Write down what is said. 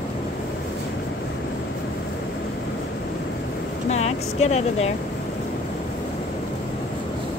Max, get out of there.